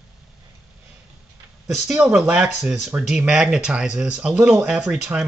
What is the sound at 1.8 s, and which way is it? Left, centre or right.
Speech, centre.